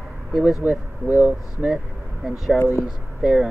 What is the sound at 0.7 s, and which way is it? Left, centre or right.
Speech, right.